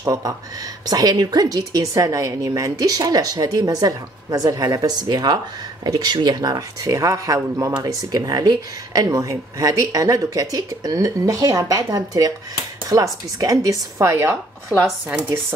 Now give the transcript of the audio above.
مشقوقه. بصح يعني لو كان جيت انسانه يعني ما عنديش علاش، هذه مازالها لاباس بها. هذيك شوية هنا راحت فيها، حاول ماما غير يسقمها لي. المهم هذه أنا دوكاتيك نحيها بعدها من الطريق خلاص، puisque عندي صفايه خلاص عندي.